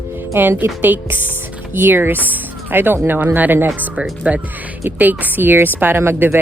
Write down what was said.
And it takes years. I don't know, I'm not an expert, but it takes years para mag-develop.